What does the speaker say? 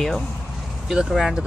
If you look around to the